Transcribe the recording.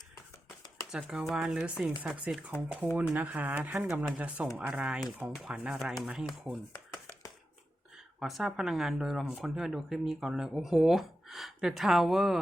จักรวาลหรือสิ่งศักดิ์สิทธิ์ของคุณนะคะ ท่านกำลังจะส่งอะไรของขวัญอะไรมาให้คุณ ขอทราบพลังงานโดยรวมของคนที่มาดูคลิปนี้ก่อนเลย โอ้โห The Tower.